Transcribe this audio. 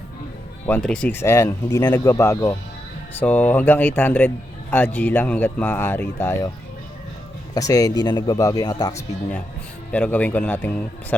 136, ayan, hindi na nagbabago. So hanggang 800 AG lang hanggat maaari tayo. Kasi hindi na nagbabago yung attack speed niya. Pero gawin ko na natin sa